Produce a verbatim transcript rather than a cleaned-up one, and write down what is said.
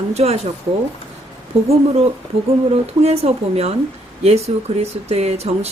강조하셨고 복음으로 복음으로 통해서 보면 예수 그리스도의 정신.